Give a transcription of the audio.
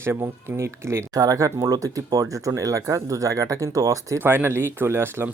এবং NEET clean. Saraghat মূলত একটি পর্যটন এলাকা, তো জায়গাটা কিন্তু অস্থির। ফাইনালি চলে আসলাম।